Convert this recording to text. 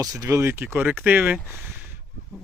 Вносить великі корективи.